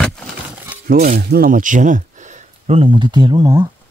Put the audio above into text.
Lúc nó mà chia nè. Lúc nào mà tiền lúc nó.